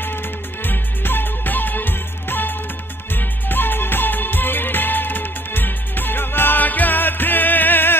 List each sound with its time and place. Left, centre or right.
0.7 s music: left